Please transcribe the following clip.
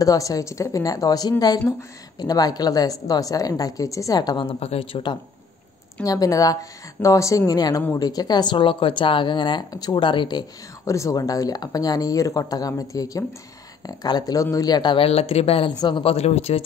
ദോശ കഴിച്ചിട്ട് പിന്നെ ദോശ ഉണ്ടായിരുന്നു, പിന്നെ ബാക്കിയുള്ള ദോശ ഉണ്ടാക്കി വെച്ച് ചേട്ടൻ വന്നപ്പോൾ കഴിച്ചു കേട്ടോ. ഞാൻ പിന്നെ ദോശ ഇങ്ങനെയാണ് മൂടി വയ്ക്കുക. കാസറോളൊക്കെ വെച്ചാൽ ആകെ ഇങ്ങനെ ചൂടാറിയിട്ടേ ഒരു സുഖം ഉണ്ടാവില്ല. അപ്പം ഞാൻ ഈ ഒരു കൊട്ട കമഴ്ത്തി വയ്ക്കും. കലത്തിലൊന്നുമില്ല കേട്ടോ, വെള്ളത്തിരി ബാലൻസ് വന്നപ്പോൾ അതിലൊഴിച്ച് വെച്ച്.